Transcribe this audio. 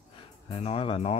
Hay nói là nó.